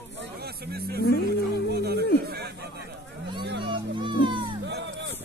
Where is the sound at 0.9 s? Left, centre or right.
Left.